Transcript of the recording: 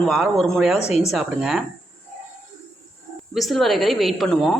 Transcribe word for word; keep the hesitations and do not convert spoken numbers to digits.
வாரம் ஒரு முறையாவது செஞ்சு சாப்பிடுங்க. விசில் வர வரை வெயிட் பண்ணுவோம்.